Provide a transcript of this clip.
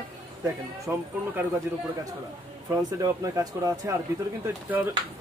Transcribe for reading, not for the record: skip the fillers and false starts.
দেখেন সম্পূর্ণ কারুকাজের উপরে কাজ করা, ফ্রন্ট সাইডেও আপনার কাজ করা আছে। আর ভিতরে কিন্তু এটার